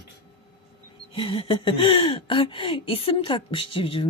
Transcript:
İsim takmış civciv.